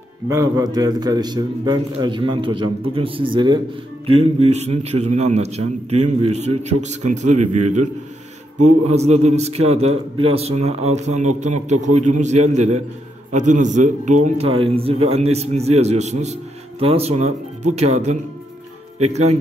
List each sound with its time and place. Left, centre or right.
0.3 s a man's voice: centre